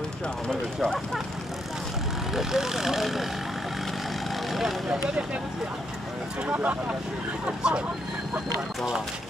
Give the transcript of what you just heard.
我们个笑。有点对不起啊。知道吧？